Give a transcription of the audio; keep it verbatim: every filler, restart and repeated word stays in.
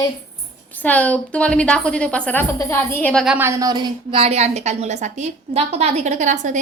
स- तुम्हाला मी दाखवते तो पसारा, पण त्याच्या आधी हे बघा, माझ्या नवऱ्याने गाडी आणली काल मुलासाठी. दाखवतो आधी इकडे करा असं ते.